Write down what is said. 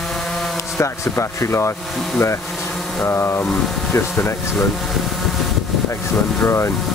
Stacks of battery life left. Just an excellent, excellent drone.